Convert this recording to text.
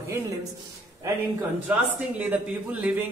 Hind limbs. And in contrastingly, the people living